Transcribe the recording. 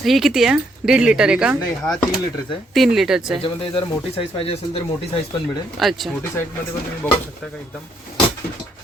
ही किती आहे? 1.5 लिटर आहे का? नाही, हा 3 लिटरचा आहे. 3 लिटरचं आहे. त्याच्यामध्ये जर मोठी साईज पाहिजे असेल तर मोठी साईज पण मिळेल. मोठी साईज मध्ये पण तुम्ही बघू शकता का एकदम.